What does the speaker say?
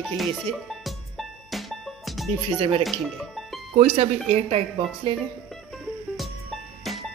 के लिए इसे डीप फ्रीज़र में रखेंगे। कोई सा भी air tight box ले लें।